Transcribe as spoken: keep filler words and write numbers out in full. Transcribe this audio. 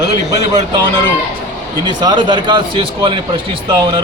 ప్రజలు ఇబ్బంది పడుతూ ఉన్నారు. ఎన్నిసార్లు దరఖాస్తు చేసుకోవాలని ప్రశ్నిస్తూ ఉన్నారు.